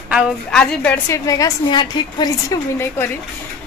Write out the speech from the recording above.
ଆଉ ଆଜି ବେଡସିଟ୍ ନେକା ସ୍ନେହା ଠିକ୍ କରିଛି, ମୁଇଁ ନାଇଁ କରି।